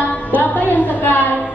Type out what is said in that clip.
Bapa yang Kekal,